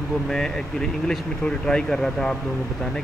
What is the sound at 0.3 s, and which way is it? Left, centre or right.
Speech, centre.